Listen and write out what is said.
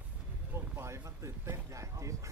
พวกปล่อยมันตื่นเต้นใหญ่จิ๊บ